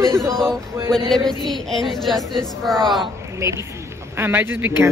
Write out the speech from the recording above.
Indivisible, with liberty and justice for all. Maybe. I might just be canceled.